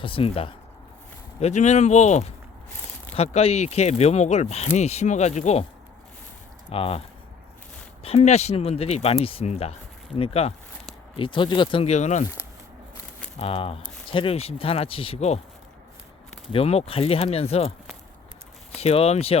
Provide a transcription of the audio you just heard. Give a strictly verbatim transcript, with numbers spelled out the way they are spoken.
좋습니다. 요즘에는 뭐 가까이 이렇게 묘목을 많이 심어 가지고 아, 판매하시는 분들이 많이 있습니다. 그러니까 이 토지 같은 경우는 아, 체력 쉼터 하나 치시고 묘목 관리하면서 쉬엄쉬엄.